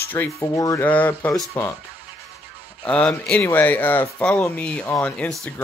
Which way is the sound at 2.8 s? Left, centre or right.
Centre.